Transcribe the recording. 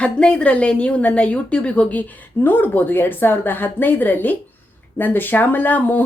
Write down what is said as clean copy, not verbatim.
15ರಲ್ಲೇ ನೀವು ನನ್ನ ಯೂಟ್ಯೂಬಿಗೆ ಹೋಗಿ ನೋಡ್ಬೋದು. 2015ರಲ್ಲಿ ನಂದು ಶ್ಯಾಮಲಾ ಮೋಹನ್.